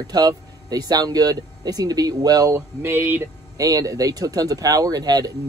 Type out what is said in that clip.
Tough, they sound good, they seem to be well made, and they took tons of power and had